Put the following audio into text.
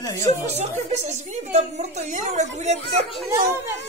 شوفوا شوفوا كيفاش عجبني، بدا بمرتو هي ولا قبيلة بدا بمو.